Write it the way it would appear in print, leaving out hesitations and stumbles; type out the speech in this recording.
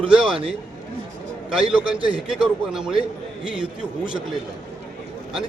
दुर्दैवाने काही लोकांच्या हेकेखोरपणामुळे ही युती होऊ शकलेली नाही आणि.